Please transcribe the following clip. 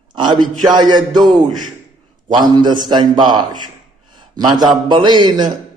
'A vicchiaia è doce quando stai in pace, ma t'avvelena.